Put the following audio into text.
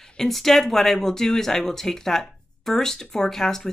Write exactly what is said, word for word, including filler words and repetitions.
Instead, what I will do is I will take that first forecast with